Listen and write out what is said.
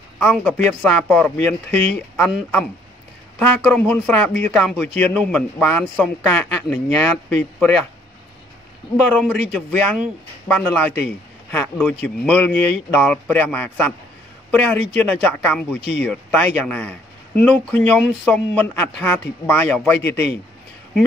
អង្គភាពសារព័ត៌មាន TNM ថាក្រុមហ៊ុនស្រាបៀរកម្ពុជានោះមិនបានសុំការអនុញ្ញាតពីព្រះបរមរាជវាំងបាននៅឡើយទេ ហាក់ដូចជាមើលងាយដល់ព្រះមហាក្សត្រព្រះរាជាណាចក្រកម្ពុជា។ តែយ៉ាងណានោះខ្ញុំសូមមិនអត្ថាធិប្បាយអ្វីទៀតទេ។